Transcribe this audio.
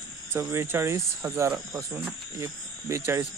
44,000पासून 142.